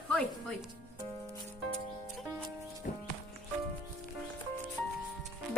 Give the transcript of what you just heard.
Hoi, hoi.